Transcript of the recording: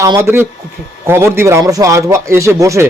আমাদেরকে খবর দিবেন, আমরা সব আসবো, এসে বসে।